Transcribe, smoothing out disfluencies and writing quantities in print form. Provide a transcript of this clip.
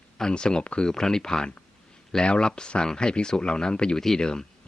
อันสงบคือพระนิพพาน แล้วรับสั่งให้ภิกษุเหล่านั้นไปอยู่ที่เดิม